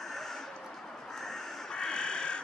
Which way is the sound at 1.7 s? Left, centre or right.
Left.